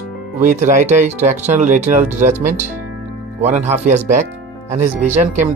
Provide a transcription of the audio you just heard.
With right eye tractional retinal detachment 1.5 years back, and his vision came